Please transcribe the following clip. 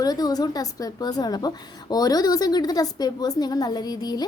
ഓരോ ദിവസവും ടെസ്റ്റ് പേപ്പേഴ്സാണ്. അപ്പോൾ ഓരോ ദിവസം കിട്ടുന്ന ടെസ്റ്റ് പേപ്പേഴ്സ് നിങ്ങൾ നല്ല രീതിയിൽ